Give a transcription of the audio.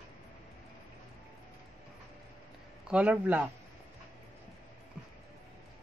Color black.